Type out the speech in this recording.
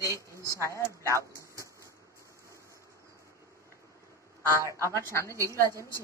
এই সায়ার ব্লাউজ। আর আমার সামনে যেগুলো আছে আমি।